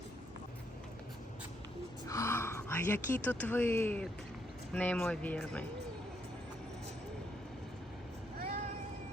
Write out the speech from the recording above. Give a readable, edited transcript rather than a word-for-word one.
А який тут вид! Неймовірний.